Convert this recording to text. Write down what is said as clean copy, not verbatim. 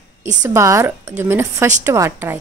इस बार जो मैंने फर्स्ट बार ट्राई।